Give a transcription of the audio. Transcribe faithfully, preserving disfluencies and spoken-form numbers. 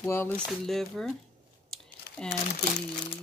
Well as the liver and the